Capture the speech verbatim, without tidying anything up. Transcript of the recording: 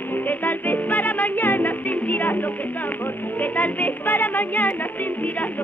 Que tal vez para mañana sentirás lo que es amor, que tal vez para mañana sentirás lo